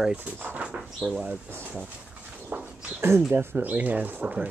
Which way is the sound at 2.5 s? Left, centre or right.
Right.